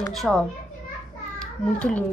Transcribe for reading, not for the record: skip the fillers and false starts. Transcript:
Gente, ó. Muito lindo.